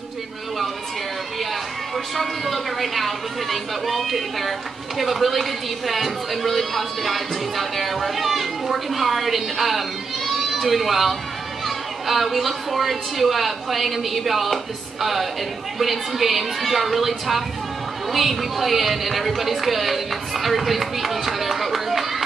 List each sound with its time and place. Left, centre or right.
2.1 s speech: centre